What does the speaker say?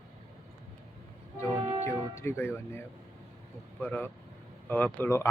જો નીચે ઉતરી ગયો અને ઉપર હવે પેલો.